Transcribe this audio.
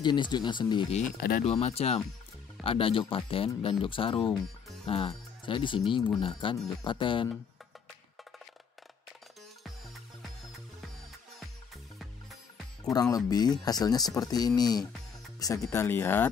Jenis joknya sendiri ada dua macam, ada jok paten dan jok sarung. Nah, saya di sini menggunakan jok paten. Kurang lebih hasilnya seperti ini. Bisa kita lihat.